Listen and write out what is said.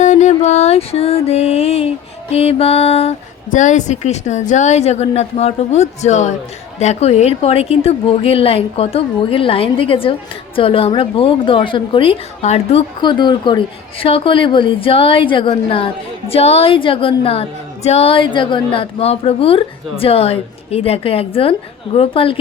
বাসুদেবা। জয় শ্রীকৃষ্ণ, জয় জগন্নাথ মহাপ্রভু জয়। দেখো এরপরে কিন্তু ভোগের লাইন, কত ভোগের লাইন দেখেছো। চলো আমরা ভোগ দর্শন করি আর দুঃখ দূর করি। সকলে বলি জয় জগন্নাথ, জয় জগন্নাথ, জয় জগন্নাথ মহাপ্রভুর জয়। এই দেখো একজন গোপালকে।